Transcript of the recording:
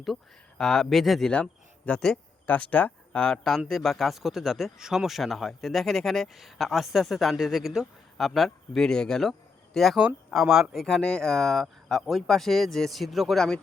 বেঁধে দিলাম যাতে কাজটা টানতে বা কাজ করতে যাতে সমস্যা না হয়। তো দেখেন এখানে আস্তে আস্তে টানতে কিন্তু আপনার বেরিয়ে গেল। তো এখন আমার এখানে ওই পাশে যে ছিদ্র করে আমি।